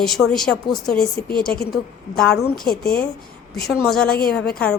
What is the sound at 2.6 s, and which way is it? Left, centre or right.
Speech, left.